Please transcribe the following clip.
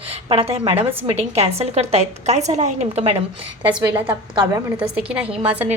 पण आता या मॅडमच मीटिंग कॅन्सल करतायत, काय झालं आहे नेमकं मॅडम? त्याच वेळेला आता काव्या म्हणत असते की नाही, माझा.